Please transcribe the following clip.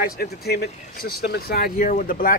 Nice entertainment system inside here with the black.